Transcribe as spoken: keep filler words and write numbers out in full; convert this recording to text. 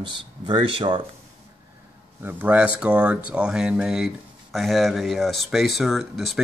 Very sharp. The brass guards, all handmade. I have a uh, spacer. The spacer.